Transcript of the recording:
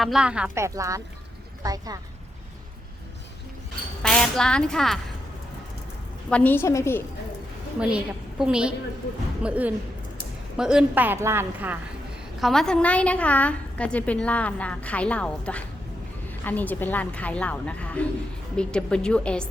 ามล่าหา8ล้าน ไปค่ะ8ล้านค่ะ วันนี้ใช่ไหมพี่ มื้อนี้กับพรุ่งนี้ มื้ออื่น มื้ออื่น8ล้านค่ะ เขามาทางในนะคะ ก็จะเป็นร้านขายเหล้าจ้ะ อันนี้จะเป็นร้านขายเหล้านะคะ Big WS.